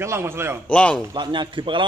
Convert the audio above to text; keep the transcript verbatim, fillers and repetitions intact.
Long, Mas Leo. Long. Platnya G Pekalongan.